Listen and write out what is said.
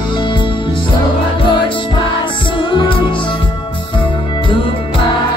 Estou a dois passos do